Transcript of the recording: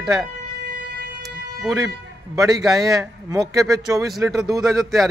है, पूरी बड़ी गायें हैं। मौके पे 24 लीटर दूध है जो तैयारी।